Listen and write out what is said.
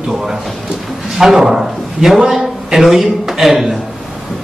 Allora, Yahweh Elohim El.